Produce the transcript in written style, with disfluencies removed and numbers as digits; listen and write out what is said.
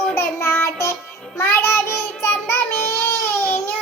നാട്ടെ മഴവിൽ ചന്തമേ.